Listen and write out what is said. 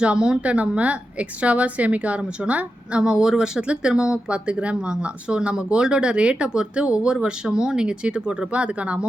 அமௌண்ட்டை நம்ம எக்ஸ்ட்ராவாக சேமிக்க ஆரம்பித்தோன்னா நம்ம ஒரு வருஷத்தில் திரும்பவும் 10 கிராம் வாங்கலாம். ஸோ நம்ம கோல்டோட ரேட்டை பொறுத்து ஒவ்வொரு வருஷமும் நீங்கள் சீட்டு போடுறப்ப அதுக்கான அமௌண்ட்.